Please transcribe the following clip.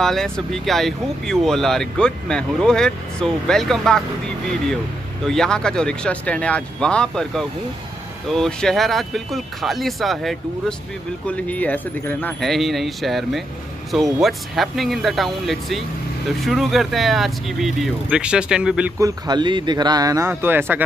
हाल है सभी के? I hope you all are good. मैं हूँ Rohit. So welcome back to the video. तो यहाँ का जो रिक्शा स्टैंड है आज वहाँ पर का हूँ। तो शहर आज बिल्कुल खाली सा है, टूरिस्ट भी बिल्कुल ही ऐसे दिख रहे ना, है ही नहीं शहर में। So what's happening in the town, let's see. तो शुरू करते हैं आज की video. Rickshaw stand भी बिल्कुल खाली दिख रहा है ना, तो ऐसा।